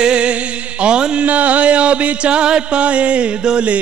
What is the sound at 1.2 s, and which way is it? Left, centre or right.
Music, right.